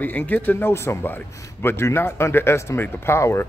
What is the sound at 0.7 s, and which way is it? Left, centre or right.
A man's voice, left.